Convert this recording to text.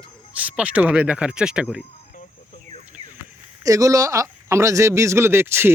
স্পষ্টভাবে দেখার চেষ্টা করি। এগুলো আমরা যে বীজগুলো দেখছি।